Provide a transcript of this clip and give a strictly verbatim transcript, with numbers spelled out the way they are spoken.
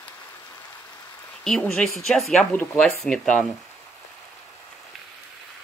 И уже сейчас я буду класть сметану.